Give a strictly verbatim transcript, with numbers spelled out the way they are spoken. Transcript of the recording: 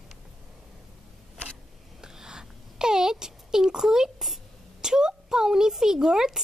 It includes two pony figures.